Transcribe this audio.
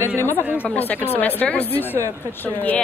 From the second semesters. So yeah.